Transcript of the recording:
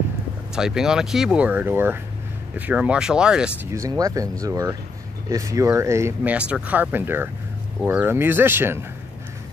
Typing on a keyboard, or if you're a martial artist using weapons, or if you're a master carpenter or a musician.